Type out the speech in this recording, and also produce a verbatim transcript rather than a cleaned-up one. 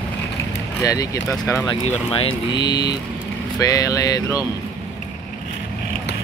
Jadi kita sekarang lagi bermain di Velodrome.